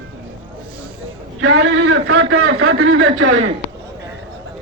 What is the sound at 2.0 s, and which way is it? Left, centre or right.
Speech, right.